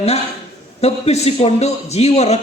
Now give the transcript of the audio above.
ತಪ್ಪಿಸಿಕೊಂಡು ಜೀವ.